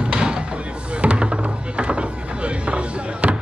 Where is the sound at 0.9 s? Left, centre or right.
Right.